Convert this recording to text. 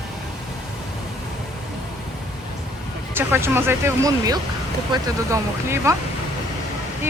Ще хочемо зайти в Moon Milk, купити додому хліба. І